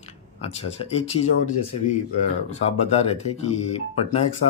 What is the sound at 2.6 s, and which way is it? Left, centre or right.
Speech, centre.